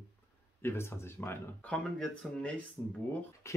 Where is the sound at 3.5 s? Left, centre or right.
Left.